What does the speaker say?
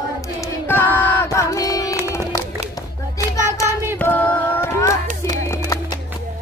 Ketika kami beraksi.